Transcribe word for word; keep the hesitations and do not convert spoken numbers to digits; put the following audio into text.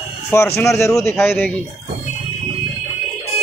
Fortuner ज़रूर दिखाई देगी।